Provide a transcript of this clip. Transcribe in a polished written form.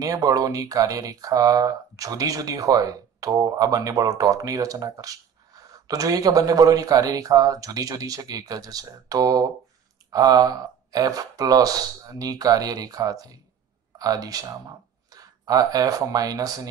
બળોની કાર્યરેખા જુદી જુદી હોય તો આ બંને બળો ટોર્કની રચના કરશે. તો જોઈએ કે બંને બળોની કાર્યરેખા જુદી જુદી છે કે એક જ છે. તો આ એફ પ્લસની કાર્યરેખા થઈ આ દિશામાં, આ એફ માઇનસની.